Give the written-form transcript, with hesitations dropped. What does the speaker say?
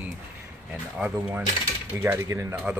And the other one, we got to get in the other.